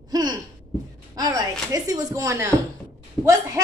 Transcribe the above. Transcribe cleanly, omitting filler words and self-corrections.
All right, let's see what's going on. What's